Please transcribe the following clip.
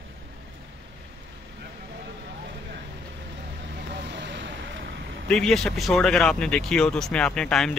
Previous episode अगर आपने देखी हो तो उसमें आपने टाइम।